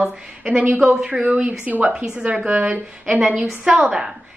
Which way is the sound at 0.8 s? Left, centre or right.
Centre.